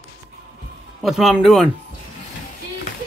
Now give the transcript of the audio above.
What's Mom doing? She's